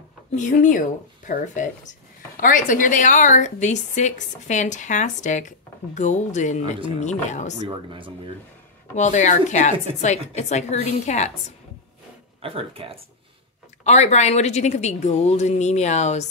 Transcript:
Mew Mew. Perfect. All right, so here they are, the 6 fantastic golden MeeMeows. Reorganize them weird. Well, they are cats. It's like herding cats. I've heard of cats. All right, Brian, what did you think of the golden MeeMeows?